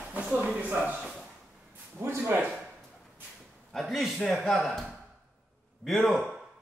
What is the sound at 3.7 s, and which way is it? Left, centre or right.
A man's voice, centre.